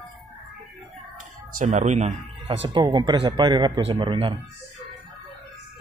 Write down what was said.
Se me arruinan. Hace poco compré ese par y rápido se me arruinaron.